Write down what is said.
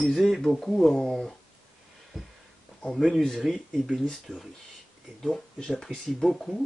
Utilisé beaucoup en menuiserie ébénisterie et dont j'apprécie beaucoup.